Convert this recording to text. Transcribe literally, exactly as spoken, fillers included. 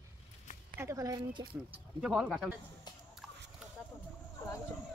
এত ফল হয় নিচে। নিচে ফল গাছটা।